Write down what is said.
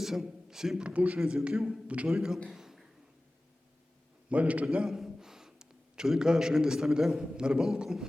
Сім пропущених дзвінків до чоловіка. Майже щодня. Чоловік каже, що він десь там іде на рибалку.